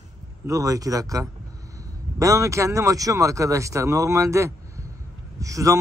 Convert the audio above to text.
Dur bak 2 dakika. Ben onu kendim açıyorum arkadaşlar. Normalde şu zaman.